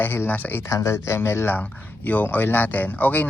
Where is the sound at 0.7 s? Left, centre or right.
Left.